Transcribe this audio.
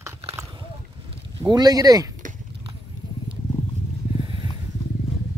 Gulay gid eh.